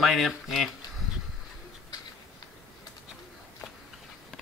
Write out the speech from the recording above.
Mania. Yeah.